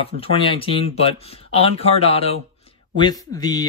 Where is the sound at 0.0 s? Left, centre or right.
Centre.